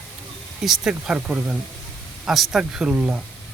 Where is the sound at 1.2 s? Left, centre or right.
Centre.